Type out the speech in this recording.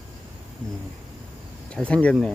잘생겼네.